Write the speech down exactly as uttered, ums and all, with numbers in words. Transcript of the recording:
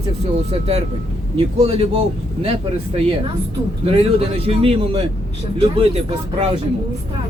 Всього, усе терпить. Ніколи любов не перестає. Дорогі люди, ну чи вміємо ми любити по-справжньому?